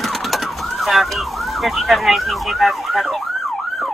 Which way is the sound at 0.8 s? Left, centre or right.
Centre.